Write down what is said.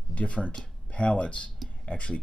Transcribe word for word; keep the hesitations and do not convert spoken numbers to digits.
Different palettes actually.